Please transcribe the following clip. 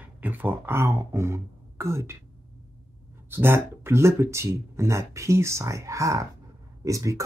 and for our own good. So that liberty and that peace I have is because